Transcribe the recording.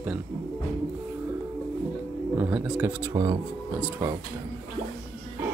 Bin. Alright, let's go for 12. That's 12 done.